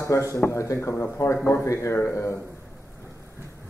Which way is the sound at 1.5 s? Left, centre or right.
Left.